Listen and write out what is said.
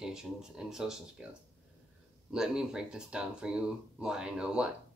And social skills. Let me break this down for you why I know what.